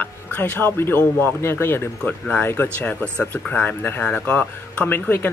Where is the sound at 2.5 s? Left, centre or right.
Left.